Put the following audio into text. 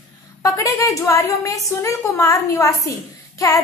पकड़े गए जुआरियों में सुनील कुमार निवासी खैर।